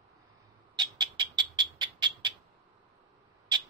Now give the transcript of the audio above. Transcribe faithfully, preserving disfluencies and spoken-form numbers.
(no speech)